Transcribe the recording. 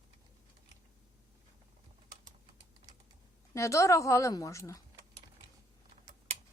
Недорого, але можна.